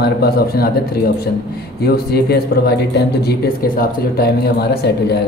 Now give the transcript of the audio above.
हमारे पास ऑप्शन आते हैं 3 option, use GPS provided time, तो जीपीएस के हिसाब से जो टाइमिंग है हमारा सेट हो जाएगा।